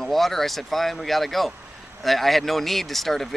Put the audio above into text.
The water. I said, fine, we got to go. I had no need to start a